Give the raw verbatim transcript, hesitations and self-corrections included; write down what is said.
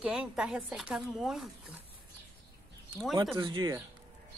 Quente, tá ressecando muito. Muito. Quantos dias?